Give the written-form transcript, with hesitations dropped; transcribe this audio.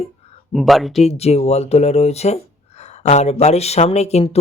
বাড়িটির যে ওয়াল তোলা রয়েছে, আর বাড়ির সামনে কিন্তু।